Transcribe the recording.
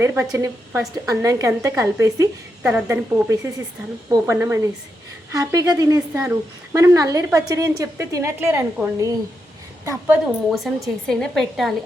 పచ్చడిని ఫస్ట్ అన్నంకి అంతా కలిపేసి తర్వాత దాన్ని పోపేసేసి ఇస్తాను, పోపన్నం అనేసి హ్యాపీగా తినేస్తారు. మనం నల్లేరు పచ్చడి అని చెప్తే తినట్లేరు అనుకోండి, తప్పదు, మోసం చేసైనా పెట్టాలి.